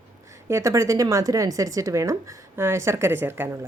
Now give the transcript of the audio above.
ഏത്തപ്പഴത്തിന്റെ മധുരം അനുസരിച്ചിട്ട് വേണം ശർക്കര ചേർക്കാനുള്ളത്.